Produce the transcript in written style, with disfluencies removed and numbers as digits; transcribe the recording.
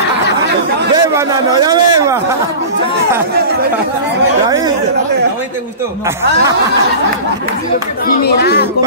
Ve, banano, ya ve, va. ¿Ya viste? ¿A hoy te gustó? Mira.